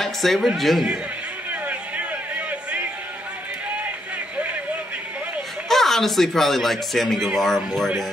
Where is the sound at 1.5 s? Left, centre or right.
Right.